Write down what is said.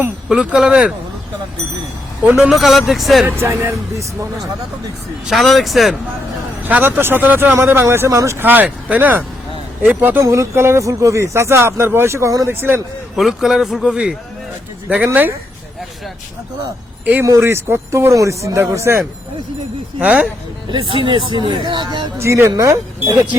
হলুদ কালারের। অন্য অন্য কালার দেখছেন? সাদা দেখছেন? সাদা তো সচরাচর আমাদের বাংলাদেশের মানুষ খায়, তাই না? এই প্রথম হলুদ কালারের ফুলকপি। চাচা, আপনার বয়সে কখনো দেখছিলেন হলুদ কালারের ফুলকপি? দেখেন নাই? এই মরিচ কত বড় মরিচ, চিন্তা করছেন? হ্যাঁ, চিনেন না? এটা।